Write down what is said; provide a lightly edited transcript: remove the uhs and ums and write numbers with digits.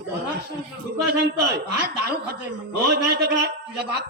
तुका सांगतोय. काय दारू खातोय म्हणून? हो, नाही तर काय? तुझ्या बाप.